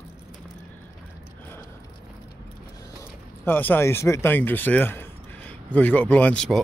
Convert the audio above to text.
Like I say, it's a bit dangerous here because you've got a blind spot.